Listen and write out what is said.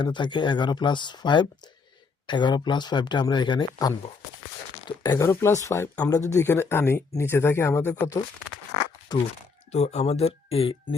থাকে 11 plus 5, 11 plus 5টা আমরা এখানে আনবো। তো 11 প্লাস 5 আমরা যদি এখানে আনি, নিচে থাকে আমাদের কত? 2। তো আমাদের এই